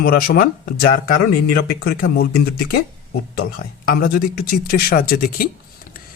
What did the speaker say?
সমান, যার কারণে নিরপেক্ষ রেখা মূল বিন্দুর দিকে উত্তল হয়। আমরা যদি একটু চিত্রের সাহায্যে দেখি।